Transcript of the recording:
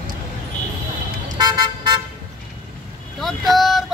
Doctor.